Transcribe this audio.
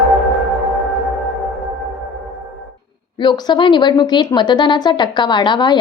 लोकसभा निवडणुकीत मतदानाचा टक्का वाढावा.